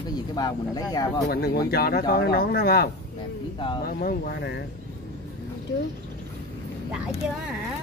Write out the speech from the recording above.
Cái gì cái bao mình lấy ra phải không? Của Mạnh Thường Quân cho đó, có cái nón đó phải không? Đẹp dữ tờ. Mới hôm qua nè. Trước. Lại chưa hả?